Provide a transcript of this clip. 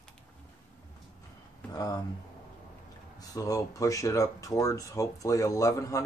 So push it up towards hopefully 1100.